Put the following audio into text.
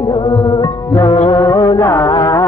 দোলা।